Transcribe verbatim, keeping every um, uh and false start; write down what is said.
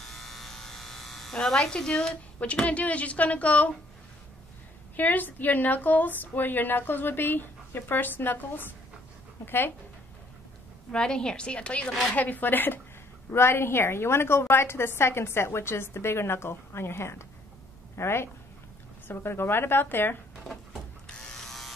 What I like to do, what you're gonna do is you're just gonna go, here's your knuckles, where your knuckles would be, your first knuckles, okay? Right in here. See, I told you it's a little heavy-footed. Right in here. You wanna go right to the second set, which is the bigger knuckle on your hand. All right? So we're gonna go right about there.